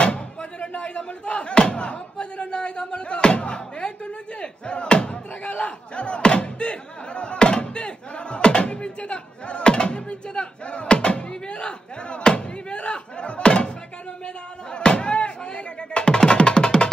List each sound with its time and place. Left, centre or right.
0.0 s speech: left